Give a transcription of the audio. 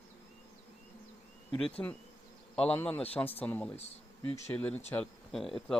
Üretim alanlarına şans tanımalıyız. Büyük şehirlerin etrafında.